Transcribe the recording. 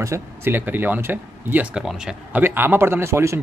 મળશે, સિલેક્ટ કરી લેવાનું છે, યસ કરવાનું છે. હવે આમાં પણ તમને સોલ્યુશન.